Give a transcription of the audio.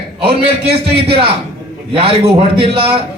ಅವ್ರ ಮೇಲೆ ಕೇಸ್ ತೆಗಿತೀರಾ? ಯಾರಿಗೂ ಹೊಡೆದಿಲ್ಲ.